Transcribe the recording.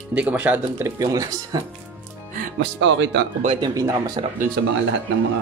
Hindi ko masyadong trip yung lasa. Mas okay to. Kumbaga ito yung pinakamasarap dun sa mga lahat ng mga